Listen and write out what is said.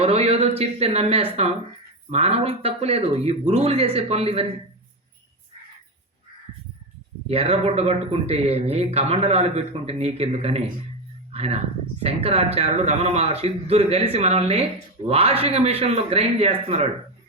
ఎవరో ఏదో చెప్తే నమ్మేస్తాం. మానవులు తప్పు లేదు, ఈ గురువులు చేసే పనులు ఇవన్నీ. ఎర్రబొడ్డ కట్టుకుంటే ఏమి, కమండలాలు పెట్టుకుంటే నీకెందుకని ఆయన శంకరాచార్యులు, రమణ మహర్షి ఇద్దరు కలిసి మనల్ని వాషింగ్ మిషన్లో గ్రైండ్ చేస్తున్నారు.